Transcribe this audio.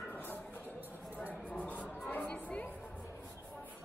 Hangisi?